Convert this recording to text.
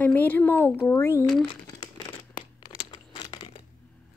I made him all green.